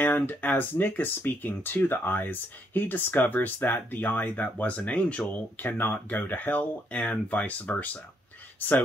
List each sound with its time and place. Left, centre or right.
0.0 s speech: left
5.6 s speech: left